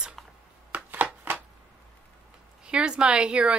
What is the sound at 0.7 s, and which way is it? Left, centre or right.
Chopping, right.